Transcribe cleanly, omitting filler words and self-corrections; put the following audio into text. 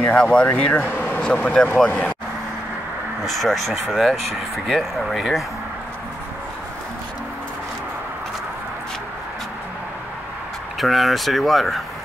Your hot water heater, so put that plug in. Instructions for that, should you forget, are right here. Turn on our city water.